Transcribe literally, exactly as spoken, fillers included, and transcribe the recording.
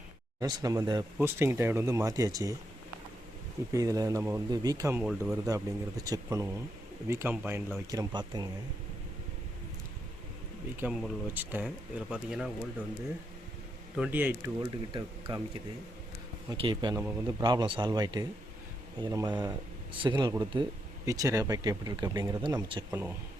Friends, நம்ம இந்த boosting diode வந்து மாற்றியாச்சு. இப்போ இதில் நம்ம வந்து விகாம் வோல்ட் வருதா அப்படிங்கிறத செக் பண்ணுவோம். விகாம் பாயிண்டில் வைக்கிறோம், பார்த்துங்க. விகாம் வோல்ட் வச்சுட்டேன். இதில் பார்த்தீங்கன்னா வோல்ட் வந்து twenty eight volt கிட்ட காமிக்குது. ஓகே, இப்போ நமக்கு வந்து ப்ராப்ளம் சால்வ் ஆகிட்டு இங்கே நம்ம சிக்னல் கொடுத்து பிக்சர் எஃபெக்ட் எப்படி இருக்குது அப்படிங்கிறத நம்ம செக் பண்ணுவோம்.